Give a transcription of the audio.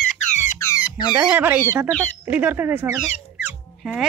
হ্যাঁ হ্যাঁ, বাড়াইছে, ধর ধর ধর, এদিকে দরকার হয়েছে। হ্যাঁ।